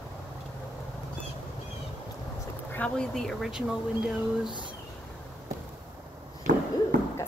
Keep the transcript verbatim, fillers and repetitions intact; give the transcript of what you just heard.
It's like probably the original windows. Ooh, got